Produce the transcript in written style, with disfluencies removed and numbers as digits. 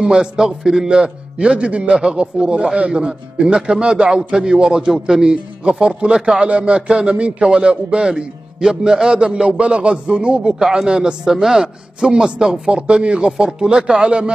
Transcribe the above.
يستغفر الله يجد الله غفورا رحيما. إنك ما دعوتني ورجوتني غفرت لك على ما كان منك ولا أبالي. يا ابن آدم لو بلغت ذنوبك عنان السماء ثم استغفرتني غفرت لك على ما.